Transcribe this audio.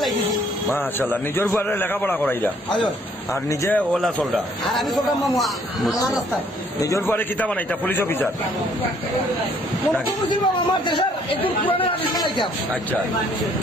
মাশাআল্লাহ, নিজর ফুয়ারে লেখাপড়া করাইরা। আর নিজে ওলা চলরা। আর আমি চলরাম মামু, আল্লাহর রাস্তায়। নিজর ফুয়ারে কিতা বানাইতা? Police officer? মনে করছি মামু, আমার দেশের একজন কোরআনের হাফিজ বানাইতাম। আচ্ছা।